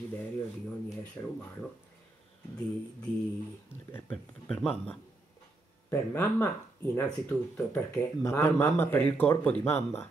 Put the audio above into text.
Desiderio di ogni essere umano di Per mamma. Per mamma innanzitutto, perché Ma per mamma, per il corpo di mamma.